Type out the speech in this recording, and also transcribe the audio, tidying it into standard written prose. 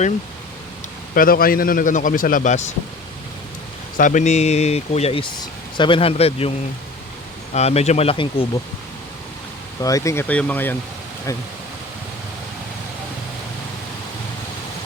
Pero kanina nung nagano kami sa labas, sabi ni Kuya is 700 yung medyo malaking kubo. So I think ito yung mga yan. Ayun.